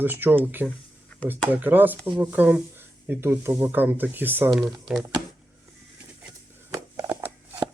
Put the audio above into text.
Защолки. Ось так раз по бокам. І тут по бокам такі самі. От.